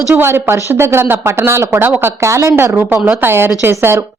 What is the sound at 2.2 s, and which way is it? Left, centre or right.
A woman's voice, right.